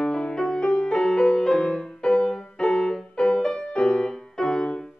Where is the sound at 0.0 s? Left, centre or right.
Centre.